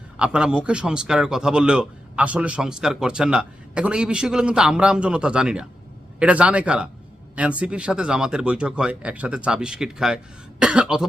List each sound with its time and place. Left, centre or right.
0.2 s a man's voice: centre